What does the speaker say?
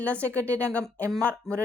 ജില്ലാ സെക്രട്ടേറിയറ്റ് അംഗം എം.ആർ.